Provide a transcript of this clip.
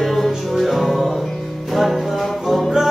ลมโชยอ่อนพัดพาความรัก